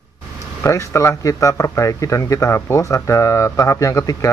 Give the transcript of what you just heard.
Baik, setelah kita perbaiki dan kita hapus, ada tahap yang ketiga.